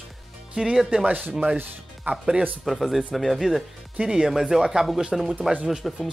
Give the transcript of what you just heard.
Queria ter mais apreço pra fazer isso na minha vida? Queria, mas eu acabo gostando muito mais dos meus perfumes.